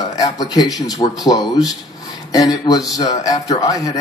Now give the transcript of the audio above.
Applications were closed, and it was after I had